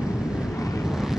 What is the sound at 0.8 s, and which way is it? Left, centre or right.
Vehicle, centre.